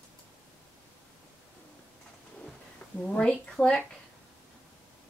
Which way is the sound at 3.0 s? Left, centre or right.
Centre.